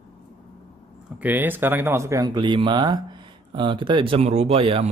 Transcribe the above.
Oke, sekarang kita masuk ke yang kelima. Kita bisa merubah ya.